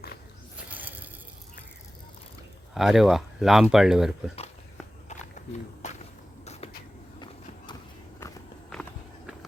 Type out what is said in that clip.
अरे वा, लांब पडले भरपूर.